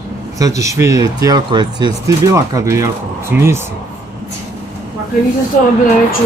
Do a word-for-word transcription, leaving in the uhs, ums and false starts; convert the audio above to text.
Sad ćeš vidjeti Jelkovec, jesi ti bila kad u Jelkovcu? Nisi? Ma kad nisam to bila već.